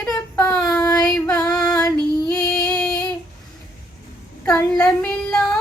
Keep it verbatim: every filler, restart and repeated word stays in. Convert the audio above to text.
இருப்பாய் வாணியே. கள்ளமில்லா.